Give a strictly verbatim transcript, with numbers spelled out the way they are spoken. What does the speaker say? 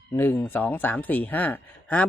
หนึ่ง สอง สาม สี่ ห้า ห้า